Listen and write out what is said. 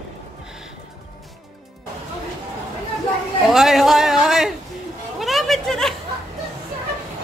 Oi, oi, oi. What happened to that?